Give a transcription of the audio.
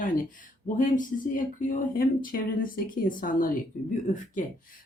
Yani bu hem sizi yakıyor hem çevrenizdeki insanları yakıyor. Bir öfke.